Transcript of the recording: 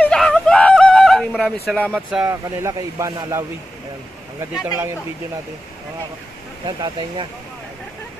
Maraming maraming salamat sa kanila kay Ivana Alawi. Ayan, hanggang dito na lang yung video natin. Yan, tatay niya.